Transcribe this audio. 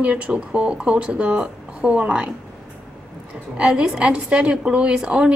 To coat the whole line. And this antistatic glue is only